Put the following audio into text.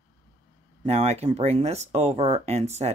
Now I can bring this over and set